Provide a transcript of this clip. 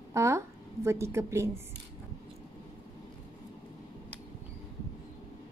are vertical planes.